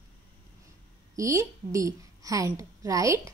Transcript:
E D, hand, right.